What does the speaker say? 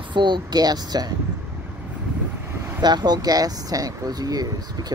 Full gas tank. That whole gas tank was used because